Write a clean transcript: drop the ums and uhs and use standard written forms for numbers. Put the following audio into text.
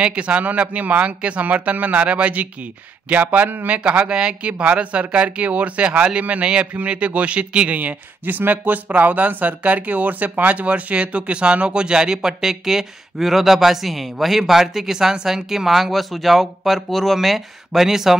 किसानों ने अपनी मांग के समर्थन में नारेबाजी की। ज्ञापन में कहा गया है कि भारत सरकार की ओर से हाल ही में नई अफीम नीति घोषित की गई है, जिसमें कुछ प्रावधान सरकार की ओर से 5 वर्ष हेतु किसानों को जारी पट्टे के विरोधाभासी हैं। वहीं भारतीय किसान संघ की मांग व सुझाव पर पूर्व में बनी।